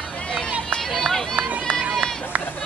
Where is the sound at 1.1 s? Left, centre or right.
Centre.